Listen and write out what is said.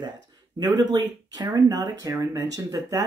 That. Notably, Karen Not a Karen mentioned that that